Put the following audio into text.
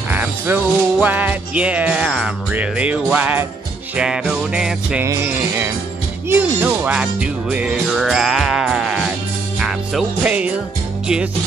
I'm so white, yeah, I'm really white. Shadow dancing, you know I do it right. I'm so pale, just